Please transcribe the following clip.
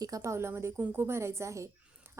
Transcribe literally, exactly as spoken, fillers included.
एका पावलामध्ये कुंकू भरायचं आहे.